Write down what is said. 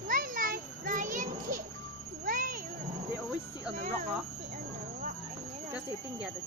Why lion keep? Why They always sit on the rock, oh. Sit on the rock and then because they think they are the